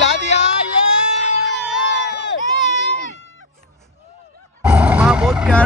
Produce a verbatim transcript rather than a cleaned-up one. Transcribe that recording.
दिया। बहुत प्यारा।